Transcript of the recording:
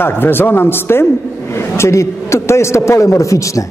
Tak, w rezonans z tym, czyli to jest to pole morficzne.